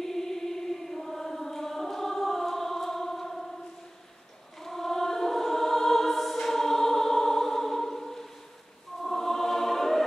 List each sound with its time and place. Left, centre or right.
0.0 s chant: centre
4.6 s choir: centre